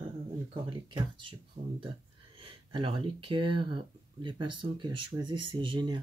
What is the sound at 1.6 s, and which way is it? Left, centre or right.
Speech, right.